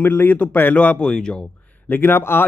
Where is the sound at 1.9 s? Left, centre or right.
Left.